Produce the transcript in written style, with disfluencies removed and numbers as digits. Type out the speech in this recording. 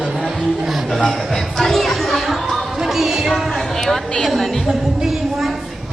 หน้าพี่จะรักกัน พี่คะเมื่อกี้อะ เหมือนปุ้มได้ยินว่า